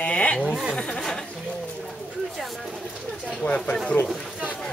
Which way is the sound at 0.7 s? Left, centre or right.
Centre.